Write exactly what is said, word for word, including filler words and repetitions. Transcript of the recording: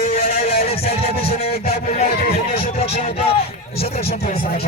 वळवला लेग साईडच्या दिशेने. एकदा पुन्हा येतो, सुंदर क्षेत्ररक्षण होतं, क्षेत्ररक्षण थोडंसं.